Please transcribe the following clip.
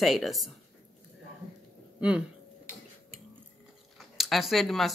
Potatoes. I said to myself,